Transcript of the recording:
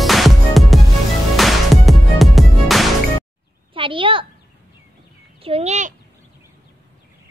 차리오. 균열.